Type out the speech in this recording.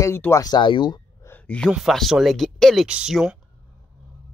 Teritwa sa yo, yon fason lè gen eleksyon.